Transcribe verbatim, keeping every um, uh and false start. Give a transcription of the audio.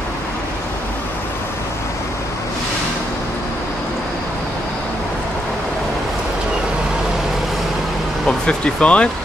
one fifty-five.